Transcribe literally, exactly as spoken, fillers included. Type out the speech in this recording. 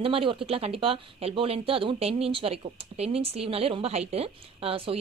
இந்த மாதிரி ஒர்க்குக்கெலாம் கண்டிப்பாக எல்போ லென்த்து, அதுவும் டென் இன்ச் வரைக்கும். டென் இன்ச் ஸ்லீவ்னாலே ரொம்ப ஹைட்டு. ஸோ.